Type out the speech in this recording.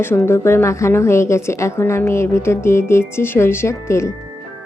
সুন্দর করে মাখানো হয়ে গেছে। এখন আমি এর ভিতর দিয়ে দিচ্ছি সরিষার তেল।